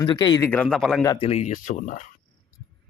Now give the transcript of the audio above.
అందుకే ఇది గ్రంథఫలంగా తెలియజేస్తూ ఉన్నారు.